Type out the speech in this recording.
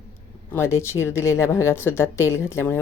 मध्ये चीर दिलेल्या भागात सुद्धा तेल घातल्यामुळे.